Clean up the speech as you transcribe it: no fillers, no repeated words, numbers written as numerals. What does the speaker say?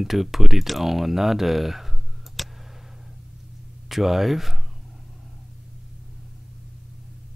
To put it on another drive.